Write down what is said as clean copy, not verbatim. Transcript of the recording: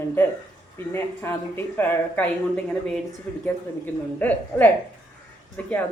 പിന്നെ ആദുട്ടി കൈ കൊണ്ട് ഇങ്ങനെ മേടിച്ച് പിടിക്കാൻ ശ്രമിക്കുന്നുണ്ട് അല്ലേ? ഇതൊക്കെ.